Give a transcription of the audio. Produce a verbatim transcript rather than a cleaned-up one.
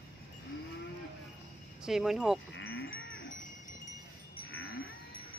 สี่หมื่นหก